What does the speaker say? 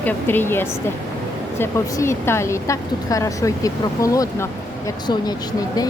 В Трієсте. Це по всій Італії. Так тут хорошо йти прохолодно, як сонячний день.